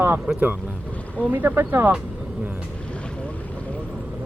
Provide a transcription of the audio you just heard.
ปลาจอกนะ โอ้มีแต่ปลาจอก แม่น